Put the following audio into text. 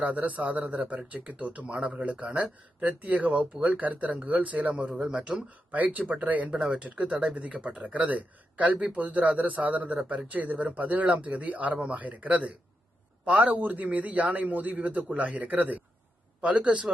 சாதாரணதர பரீட்சைக்கு தோற்றும் மாணவர்களுக்கான பிரத்யேக வகுப்புகள், கருத்தரங்குகள், செயலமர்வுகள் மற்றும் பயிற்சி பட்டறை என்பனவற்றிற்கு தடை விதிக்கப்பட்டிருக்கிறது. கல்வி பொதுத்தராதர சாதாரணதர பரீட்சை எதிர்வரும் 17ஆம் தேதி ஆரம்பமாக இருக்கிறது. பார ஊர்தி மீது யானை மோதி விபத்துக்குள்ளாகியிருக்கிறது. பலுகஸ்வ.